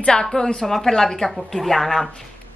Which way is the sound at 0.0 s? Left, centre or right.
Left.